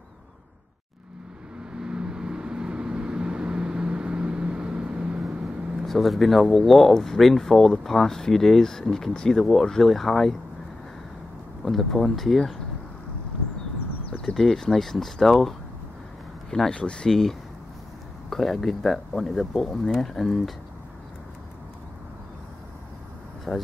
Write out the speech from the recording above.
So there's been a lot of rainfall the past few days, and you can see the water's really high on the pond here. But today it's nice and still. You can actually see quite a good bit onto the bottom there, and if I